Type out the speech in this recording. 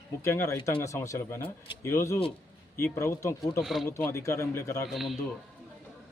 ముఖ్యంగా రైతాంగ సమస్యలపైన ఈరోజు ఈ ప్రభుత్వం, కూట ప్రభుత్వం అధికారంలోకి రాకముందు.